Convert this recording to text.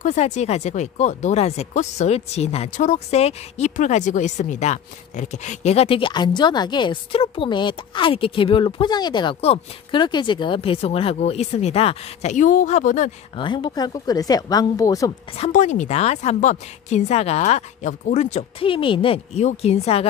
코사지 가지고 있고 노란색 꽃술, 진한 초록색 잎을 가지고 있습니다. 자, 이렇게 얘가 되게 안전하게 스티로폼에 딱 이렇게 개별로 포장이 돼갖고 그렇게 지금 배송을 하고 있습니다. 자, 이 화분은 행복한 꽃그릇의 왕보솜 3번입니다. 3번 긴사가 오른쪽 트임이 있는 이 긴사가.